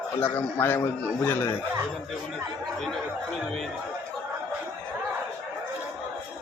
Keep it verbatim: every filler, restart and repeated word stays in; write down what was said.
ওলাকে মাঝে বুঝে নেবে। ওইখান থেকে মানে এইটাকে খুলে দেবে।